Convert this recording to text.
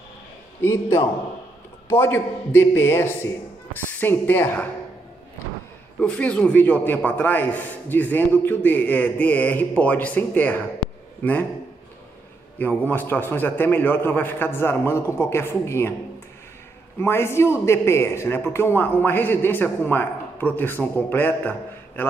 Então, pode DPS sem terra? Eu fiz um vídeo há um tempo atrás dizendo que o DR pode sem terra, né? Em algumas situações é até melhor, que não vai ficar desarmando com qualquer fuguinha. Mas e o DPS, né? Porque uma residência com uma proteção completa, ela